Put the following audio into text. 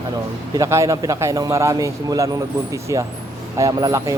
Ano, pinakain ng pinakain ng marami simula nung nagbuntis siya. Kaya malalaki.